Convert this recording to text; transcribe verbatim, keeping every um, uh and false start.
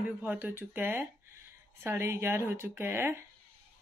भी बहुत हो चुका है, साढ़े ग्यारह हो चुका है।